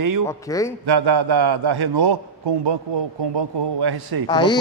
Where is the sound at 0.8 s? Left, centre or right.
Right.